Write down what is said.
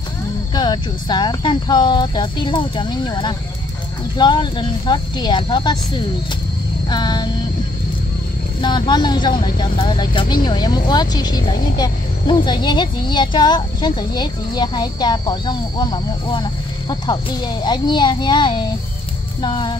Cái chủ sáng tan thò để đi lâu cho mình nhỏ nè lo lo tiền lo bác sĩ nó nâng rong lại cho đỡ lại cho mình nhỏ em mua chỉ lại như thế nâng giờ ye hết gì ye cho sen giờ ye gì ye hai cha bỏ rong mua mà mua nè có thầu đi anh nhia ha nó.